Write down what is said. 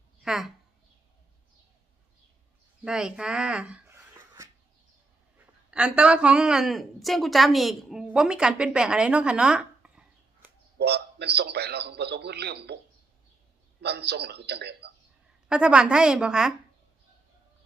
ค่ะ ได้ค่ะ อันแต่ว่าของอันเซียนกุจับนี่บ่มีการเปลี่ยนแปลงอะไรเนาะค่ะเนาะ บ่มันส่งไปแล้วผมบ่ส่งลืมบุมันส่งหรือจังได๋วะ รัฐบาลไทยบ่คะ